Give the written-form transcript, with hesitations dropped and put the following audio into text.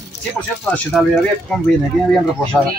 100% nacional, mira, cómo viene, viene bien reforzada.